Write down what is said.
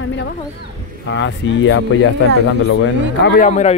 Mira abajo. Ah, sí, ya, pues ya está empezando lo bueno. Ah, pues ya vamos a ir a